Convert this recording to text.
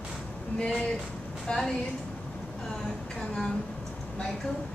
Ne palid kanam Michael.